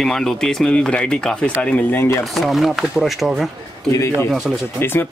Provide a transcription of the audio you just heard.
Demand होती है। इसमें भी वैरायटी काफ़ी सारी मिल जाएंगी आपको। सामने आपको पूरा स्टॉक है, तो ये भी आप ये देखिए यहाँ से ले सकते हैं। इसमें।